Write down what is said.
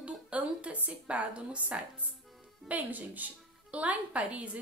Antecipado nos sites. Bem, gente, lá em Paris.